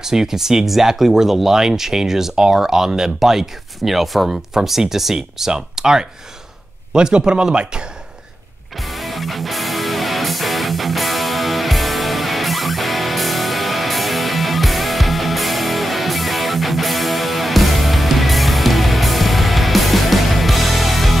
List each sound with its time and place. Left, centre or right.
0.0 s speech: centre
8.7 s music: centre